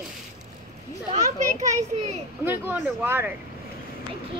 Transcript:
Stop it, Kyson. I'm gonna go underwater. I can't.